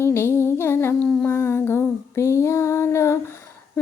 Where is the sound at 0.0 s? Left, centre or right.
Left.